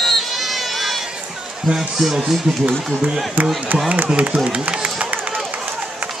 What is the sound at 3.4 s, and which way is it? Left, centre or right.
Speech, right.